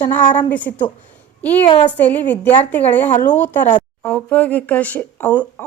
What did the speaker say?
ಆರಂಭಿಸಿತು. ಈ ವ್ಯವಸ್ಥೆಯಲ್ಲಿ ವಿದ್ಯಾರ್ಥಿಗಳಿಗೆ ಹಲವು ಥರದ ಔಪಯೋಗಿಕ.